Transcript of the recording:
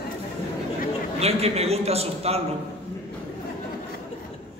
No es que me guste asustarlo.